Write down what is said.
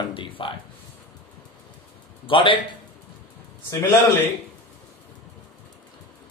25. Got it? Similarly,